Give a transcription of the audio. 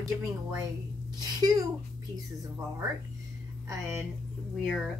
Giving away two pieces of art, and we're